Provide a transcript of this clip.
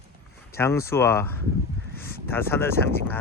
장수와 다산을 상징하는.